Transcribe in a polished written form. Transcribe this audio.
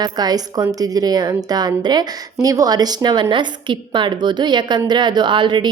ಕಾಯಿಸ್ಕೊತಿದ್ದೀರಿ ಅಂತ ಅಂದರೆ ನೀವು ಅರಿಶಿನವನ್ನು ಸ್ಕಿಪ್ ಮಾಡ್ಬೋದು, ಯಾಕಂದರೆ ಅದು ಆಲ್ರೆಡಿ.